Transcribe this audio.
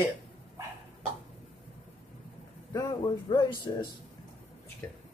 That was racist. Just kidding.